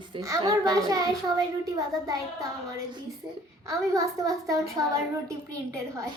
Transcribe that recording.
আমার বাসায় সবাই রুটি ভাজার দায়িত্ব আমারে দিছে। আমি ভাজতে ভাজতে এখন সবার রুটি প্রিন্টের হয়।